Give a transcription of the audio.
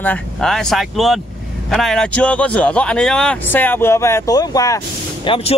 Này, đấy, sạch luôn. Cái này là chưa có rửa dọn đấy nhá. Xe vừa về tối hôm qua em chưa.